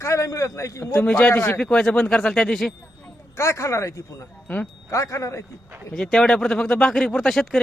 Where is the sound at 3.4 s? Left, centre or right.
Left.